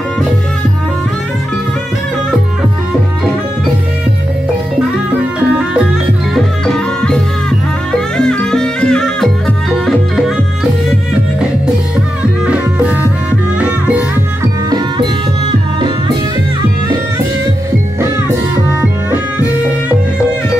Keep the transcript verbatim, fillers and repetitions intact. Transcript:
(no speech)